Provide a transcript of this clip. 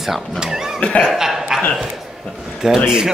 Up now. Dad's.